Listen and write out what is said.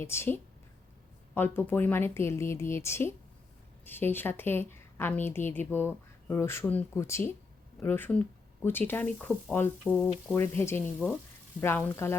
দিয়েছি, অল্প পরিমাণে তেল দিয়ে দিয়েছি। সেই সাথে আমি দিয়ে দিব রসুন কুচি। রসুন কুচিটা আমি খুব অল্প করে ভেজে নিব, ব্রাউন কালার।